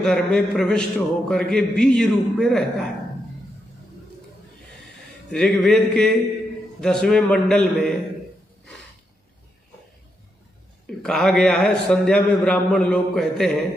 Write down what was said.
उदर में प्रविष्ट होकर के बीज रूप में रहता है। ऋग्वेद के 10वें मंडल में कहा गया है, संध्या में ब्राह्मण लोग कहते हैं।